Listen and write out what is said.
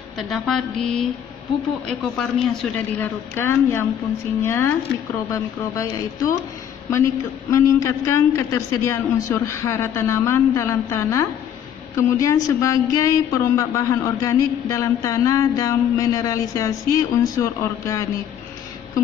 Terdapat di pupuk Ecofarming yang sudah dilarutkan, yang fungsinya mikroba-mikroba yaitu meningkatkan ketersediaan unsur hara tanaman dalam tanah, kemudian sebagai perombak bahan organik dalam tanah dan mineralisasi unsur organik.